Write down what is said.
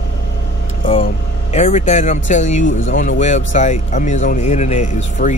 Everything that I'm telling you is on the website. I mean, it's on the internet. It's free.